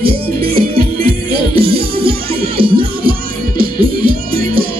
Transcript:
วงดีวงดี